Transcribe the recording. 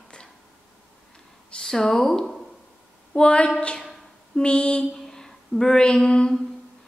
So watch me bring.